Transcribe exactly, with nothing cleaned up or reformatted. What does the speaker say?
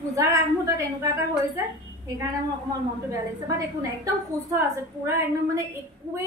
পূজাৰ আগমুহূৰ্তত এনেকুৱা এটা হৈছে, সেইকাৰণে মোৰ অকণমান মনটো বেয়া লাগিছে। বাট একো নাই, একদম সুস্থ আছে পূৰা, একদম মানে একোৱেই।